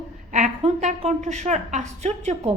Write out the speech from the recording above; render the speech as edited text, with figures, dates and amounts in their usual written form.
এখন তার কণ্ঠস্বর আশ্চর্য।